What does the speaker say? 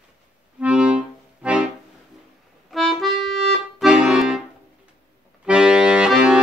(no speech)